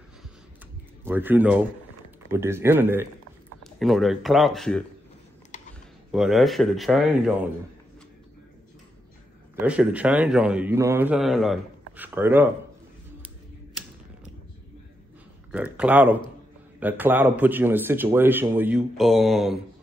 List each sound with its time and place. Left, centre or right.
1.0 s a man's voice: centre
5.5 s a sound: left
6.1 s a man's voice: centre
9.6 s a man's voice: centre
15.5 s a man's voice: centre